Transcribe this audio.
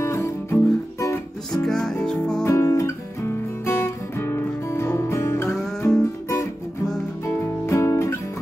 The sky is falling. Oh my, oh my.